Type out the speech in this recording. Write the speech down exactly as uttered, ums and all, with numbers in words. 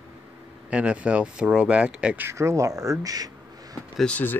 N F L Throwback Extra Large. This is